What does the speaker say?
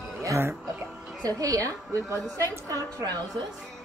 Yeah? Right. Okay. So here we've got the same style trousers.